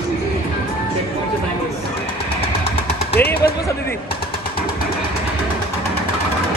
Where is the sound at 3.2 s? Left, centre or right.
Centre.